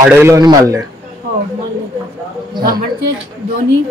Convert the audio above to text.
आडयलो आनी मारले. हो, मारले. म्हणजे दोन्ही.